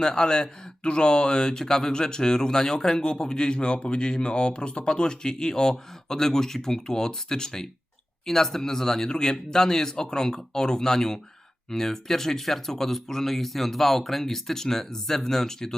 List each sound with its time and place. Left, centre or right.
0.0 s speech: centre